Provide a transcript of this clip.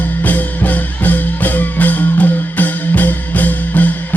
(no speech)